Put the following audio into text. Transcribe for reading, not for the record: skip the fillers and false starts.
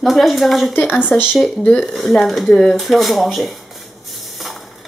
Donc là, je vais rajouter un sachet de fleur d'oranger.